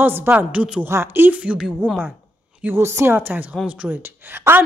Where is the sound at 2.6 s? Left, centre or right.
Right.